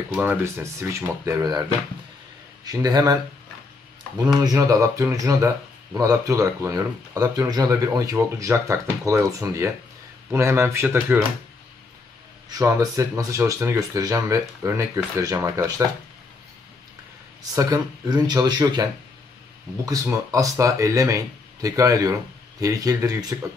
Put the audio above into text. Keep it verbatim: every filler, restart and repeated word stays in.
Kullanabilirsiniz switch mod devrelerde. Şimdi hemen bunun ucuna da, adaptörün ucuna da, bunu adaptör olarak kullanıyorum. Adaptörün ucuna da bir on iki voltluk jack taktım kolay olsun diye. Bunu hemen fişe takıyorum. Şu anda size nasıl çalıştığını göstereceğim ve örnek göstereceğim arkadaşlar. Sakın ürün çalışıyorken bu kısmı asla ellemeyin. Tekrar ediyorum. Tehlikelidir. Yüksek.